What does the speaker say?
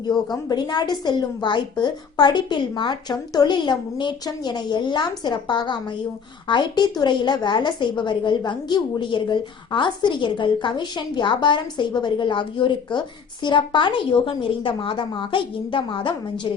யோகம், வெளிநாடு செல்லும் வாய்ப்பு, படிப்பில் மாற்றம், தொழில முன்னேற்றம் என எல்லாம் சிறப்பாக அமையும். ஐடி துறையில வேலை செய்பவர்கள், வங்கி ஊழியர்கள், ஆசிரியர்கள், கமிஷன் வியாபாரம் செய்பவர்கள் ஆகியோருக்கு சிறப்பான யோகம் நிறைந்த மாதமாக இந்த மாதம் அமைஞ்சிருக்கு.